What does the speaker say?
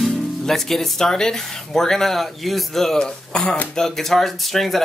Let's get it started. We're gonna use the guitar strings that